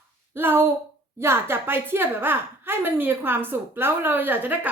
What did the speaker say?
เราอยากจะไปเที่ยวแบบว่า ให้มันมีความสุขแล้วเราอยากจะได้กลับ